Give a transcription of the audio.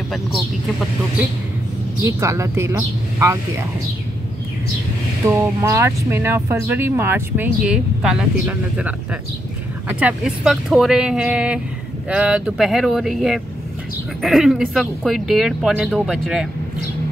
बंद गोभी के पत्तों पे ये काला तेला आ गया है। तो मार्च में ना, फरवरी मार्च में ये काला तेला नज़र आता है। अच्छा, अब इस वक्त हो रहे हैं, दोपहर हो रही है, इस वक्त कोई 1:30 1:45 बज रहे हैं।